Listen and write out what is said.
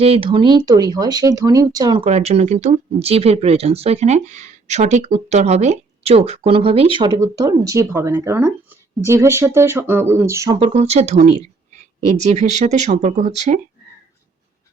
যেই ধ্বনি তৈরি হয় সেই ধ্বনি উচ্চারণ করার জন্য কিন্তু জিভের প্রয়োজন। সো এখানে সঠিক উত্তর হবে চোখ। কোনোভাবেই সঠিক উত্তর জিভ হবে না, কেননা জিভের সাথে সম্পর্ক হচ্ছে ধ্বনির, এই জিভের সাথে সম্পর্ক হচ্ছে।